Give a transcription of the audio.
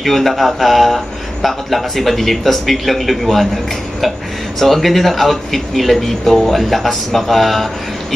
Yung nakakatakot lang kasi madilim, tapos biglang lumiwanag. So, ang ganda ng outfit nila dito. Ang lakas maka